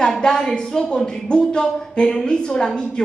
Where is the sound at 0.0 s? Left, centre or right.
Centre.